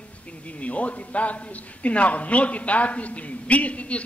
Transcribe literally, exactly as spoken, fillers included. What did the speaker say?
της, την τιμιότητά της, την αγνότητά της, την πίστη της.